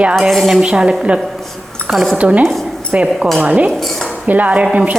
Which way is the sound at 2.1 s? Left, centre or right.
Right.